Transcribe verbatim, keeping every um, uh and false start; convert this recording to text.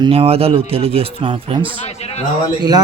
ధన్యవాదాలు తెలియజేస్తున్నాను ఫ్రెండ్స్. ఇలా.